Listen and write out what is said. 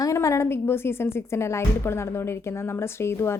അങ്ങനെ Malayalam big boss season 6-ന്റെ ലൈവിൽ ഇപ്പോൾ നടന്നുകൊണ്ടിരിക്കുന്ന നമ്മുടെ ശ്രീതു.